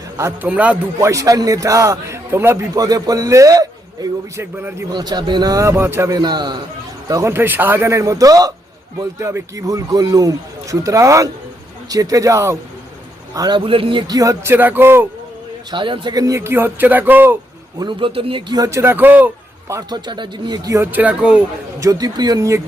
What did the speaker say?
আর তোমরা দু পয়সার নেতা, তোমরা বিপদে পড়লে এই অভিষেক ব্যানার্জি বাঁচাবে না, বাঁচাবে না। তখন ফের শাহজাহানের মতো বলতে হবে কি ভুল করলুম। সুতরাং চেতে যাও। আরাবুলের নিয়ে কি হচ্ছে দেখো, শাহজাহান শেখের নিয়ে কি হচ্ছে দেখো, অনুব্রত নিয়ে কি হচ্ছে দেখো, পার্থ চ্যাটার্জি নিয়ে কি হচ্ছে দেখো, জ্যোতিপ্রিয় নিয়ে।